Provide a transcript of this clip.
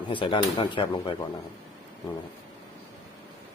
ให้ใส่ด้านแคบลงไปก่อนนะครับนี่นะครับ